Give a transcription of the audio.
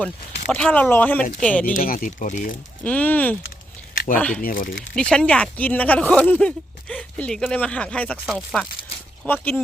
เพราะถ้าเรารอให้มันแก่ดี ต้องอาทิตย์พอดี อืม ว่าอาทิตย์เนี้ยพอดี ดิฉันอยากกินนะคะทุกคน พี่หลีก็เลยมาหักให้สักสองฝัก เพราะว่ากิน